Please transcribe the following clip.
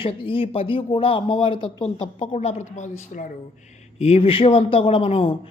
ఈ 10 కూడా అమ్మవారి తత్వం తప్పకుండా ప్రతిపాదిస్తున్నారు. ఈ విషయం అంతా కూడా మనం